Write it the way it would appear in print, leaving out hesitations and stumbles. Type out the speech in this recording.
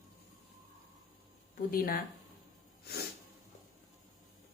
पुदिना.